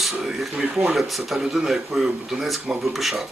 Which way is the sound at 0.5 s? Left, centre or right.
Centre.